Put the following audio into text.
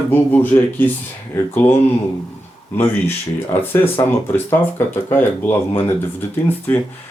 Був би вже якийсь клон новіший. А це саме приставка така, як була в мене в дитинстві.